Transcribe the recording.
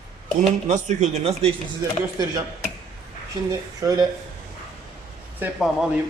Bunun nasıl söküldüğünü, nasıl değiştiğini sizlere göstereceğim. Şimdi şöyle sehpamı alayım.